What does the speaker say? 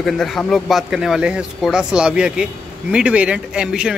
के अंदर हम लोग बात करने वाले हैं स्कोडा स्लाविया के mid variant ambition.